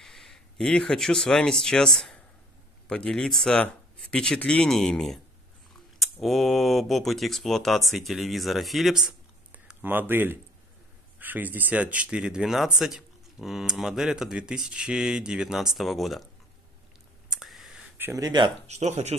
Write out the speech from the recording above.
И хочу с вами сейчас поделиться впечатлениями об опыте эксплуатации телевизора Philips, модель 6412. Модель это 2019 года. В общем, ребят, что хочу